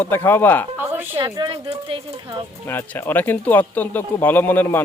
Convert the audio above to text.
খাওয়াবা? অবশ্যই, আপনি অনেক দূর থেকে খাওয়াবো। আচ্ছা, ওরা কিন্তু অত্যন্ত খুব ভালো মনের মানুষ।